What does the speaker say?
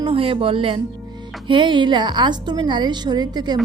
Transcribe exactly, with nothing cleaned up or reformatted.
হয়ে বললেন, হে ইলা, আজ তুমি নারীর শরীর থেকে।